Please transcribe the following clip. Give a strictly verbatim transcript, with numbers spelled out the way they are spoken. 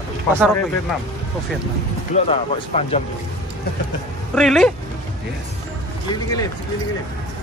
Pasar apa iki? Vietnam. Oh, Vietnam. Delok ta kok sepanjang. Really? Yes. Keliling-keliling, keliling-keliling.